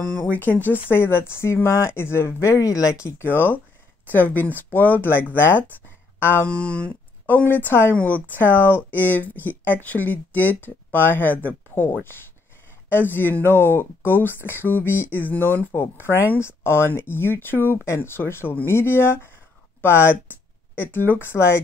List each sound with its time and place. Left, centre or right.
0.0 s speech: centre
0.3 s speech: left
6.4 s speech: centre; by 21.5 s left